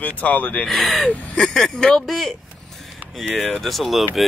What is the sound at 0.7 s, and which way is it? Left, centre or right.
Speech, centre.